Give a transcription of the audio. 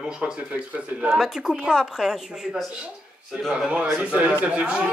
Bon, je crois que c'est fait exprès, c'est de la. Bah, tu couperas après, hein, Ça fait pas Si, apparemment, Alice, ça faisait.